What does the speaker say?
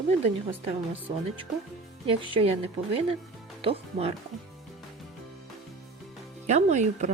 Ми до нього ставимо сонечко, якщо я не повинен, то хмарку. Я маю право.